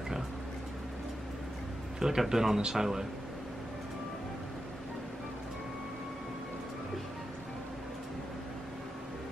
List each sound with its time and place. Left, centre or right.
2.0 s speech: centre